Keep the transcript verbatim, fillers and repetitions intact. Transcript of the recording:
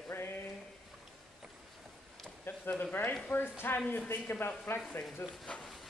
Ring. Yep, so the very first time you think about flexing, just.